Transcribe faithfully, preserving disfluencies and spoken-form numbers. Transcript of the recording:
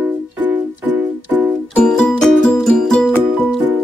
(no speech)